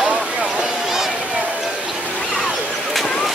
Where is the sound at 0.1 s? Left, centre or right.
Right.